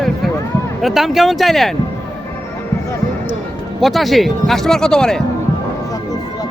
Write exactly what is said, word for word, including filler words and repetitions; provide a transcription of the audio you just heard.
এটার দাম কেমন চাইলেন? পঁচাশি। কাস্টমার কত বলে?